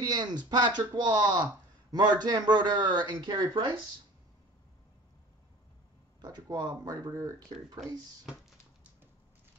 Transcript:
Canadiens, Patrick Roy, Martin Brodeur, and Carey Price. Patrick Roy, Marty Brodeur, Carey Price.